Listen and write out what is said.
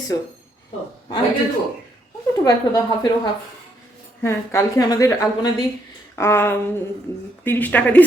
একটু বার করে দাও, হাফেরও হাফ। হ্যাঁ, কালকে আমাদের আলপনা দি 30 টাকা দিয়ে।